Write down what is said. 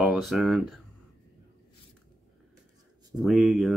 Signed. We got.